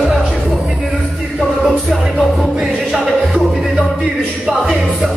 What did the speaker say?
J'ai peaufiné le style comme un boxeur, les gants pompés. J'ai jamais combiné dans le deal et je suis pas rehausseur.